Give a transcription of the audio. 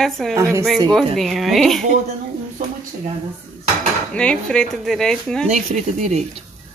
Essa é bem gordinha, hein? Muito gorda, não sou muito chegada assim. Nem frita direito, né? Nem frita direito.